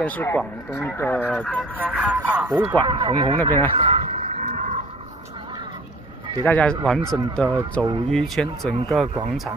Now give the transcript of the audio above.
是广东的博物馆，红红那边啊，给大家完整的走一圈整个广场。